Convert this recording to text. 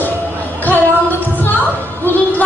Karanlıkta bulutlar.